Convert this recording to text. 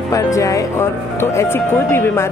पर जाए और तो ऐसी कोई भी बीमारी।